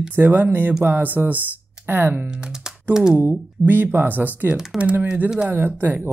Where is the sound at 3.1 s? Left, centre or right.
Right.